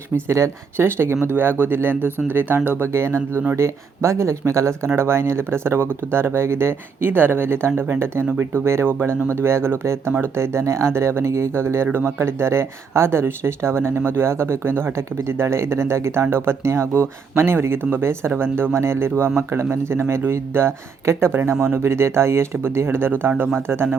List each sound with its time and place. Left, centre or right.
0.3 s speech: right
1.3 s speech: right
2.8 s speech: right
4.9 s speech: right
18.3 s speech: right